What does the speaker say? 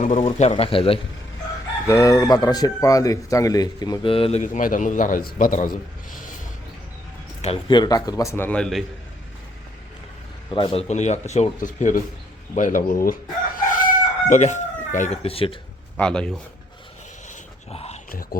बरोबर फेरा टाकायचा आहे. जर बात्रा शेट पळाले चांगले की मग लगेच मैदानात धरायचं बात्राचं, कारण फेर टाकत बसणार नाही लय. रायबाज पण हे आता शेवटचंच फेर बैलाबरोबर. बघा काय करते शेट. आला ह्यो. आयला.